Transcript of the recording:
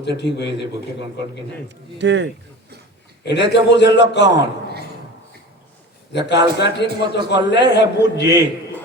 ঠিক হয়ে যাবো। কি কোন কোন কিনা? ঠিক। এটা তো বুঝের লক্ষণ যে কাজটা ঠিক মতো করলে হ্যাঁ বুঝছে।